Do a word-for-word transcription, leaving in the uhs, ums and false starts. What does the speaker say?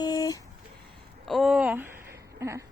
โอ้ นะคะ